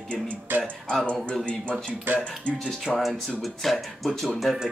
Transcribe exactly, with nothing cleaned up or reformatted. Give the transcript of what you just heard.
Get me back. I don't really want you back. You just trying to attack, but you'll never.